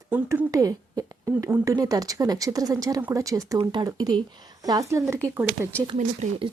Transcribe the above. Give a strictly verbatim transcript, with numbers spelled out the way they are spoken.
ఉంటుంటే ఉంటూనే తరచుగా నక్షత్ర సంచారం కూడా చేస్తూ ఉంటాడు. ఇది రాశులందరికీ కూడా ప్రత్యేకమైన.